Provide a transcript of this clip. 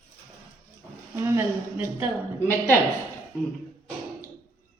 మెల్ల మెత్తగా. మెత్తగా.